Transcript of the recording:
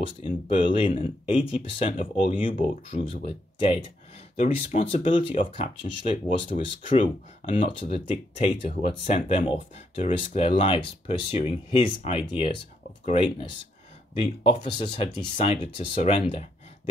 In Berlin, and 80% of all U-boat crews were dead. The responsibility of Captain Schlitt was to his crew and not to the dictator who had sent them off to risk their lives pursuing his ideas of greatness. The officers had decided to surrender.